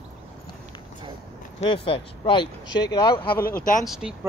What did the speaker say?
Perfect. Right, shake it out, have a little dance, deep breath.